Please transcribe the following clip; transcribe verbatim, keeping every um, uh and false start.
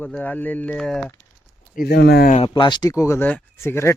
ಅಲ್ಲಿ ಇಲ್ಲಿ ಇದನ್ನ ಪ್ಲಾಸ್ಟಿಕ್ ಹೋಗೋದು, ಸಿಗರೇಟ್.